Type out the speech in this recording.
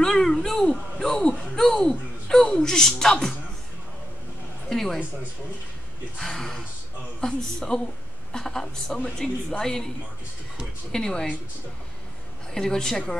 No, no, no, no, just stop. Anyway, I have so much anxiety. Anyway, I gotta go check her.